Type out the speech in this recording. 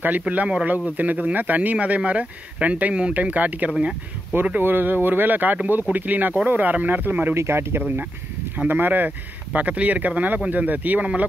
கழிப்பு இல்லாமல் ஓரளவுக்கு தின்னுக்குதுங்கண்ணா. தண்ணியும் அதே மாதிரி 2 டைம் 3 டைம் காட்டிக்கிறதுங்க. ஒரு வேளை காட்டும்போது குடிக்கலினா கூட ஒரு அரை மணி நேரத்தில் மறுபடியும் காட்டிக்கிறதுங்கண்ணா. அந்த மாதிரி பக்கத்துலேயே இருக்கிறதுனால கொஞ்சம் இந்த தீவனமெல்லாம்.